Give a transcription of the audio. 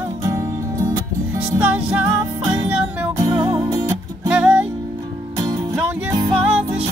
Está já a falhar, meu bro. Ei, não lhe fazes.